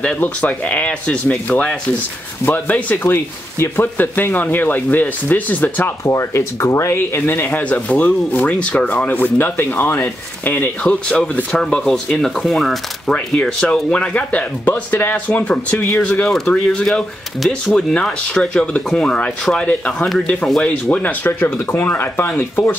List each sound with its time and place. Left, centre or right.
0.0 s speech: centre
6.0 s speech: left